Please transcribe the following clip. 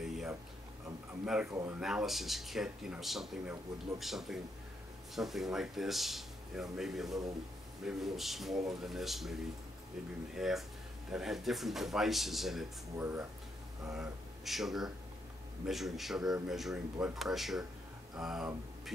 A medical analysis kit, you know, something that would look something like this, you know, maybe a little smaller than this, maybe even half, that had different devices in it for sugar, measuring blood pressure,